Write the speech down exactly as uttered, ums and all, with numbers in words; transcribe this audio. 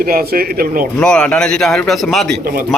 এটা আছে, এটা হলো নর। নর, আর ডানে যেটা হাড়িটা আছে মাদি। ওটা মাদি।